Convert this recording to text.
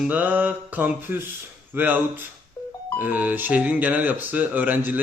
Kampüs veyahut şehrin genel yapısı öğrenciler.